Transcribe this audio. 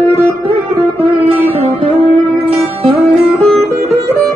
(no speech)